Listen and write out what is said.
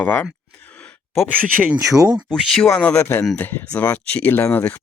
Po przycięciu puściła nowe pędy. Zobaczcie, ile nowych.